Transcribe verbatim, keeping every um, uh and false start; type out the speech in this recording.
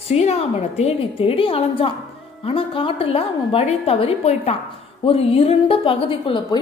ஸ்ரீராமனை தேடி தேடி அலைஞ்சான். ஆனால் காட்டுல அவன் வழி தவறி போயிட்டான். ஒரு இருண்ட பகுதிக்குள்ளே போய்.